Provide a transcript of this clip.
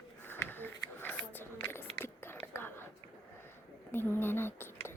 First നമുക്കൊരു sticker എടുക്കാം. ഇതിങ്ങനെ ആക്കിയിട്ട്.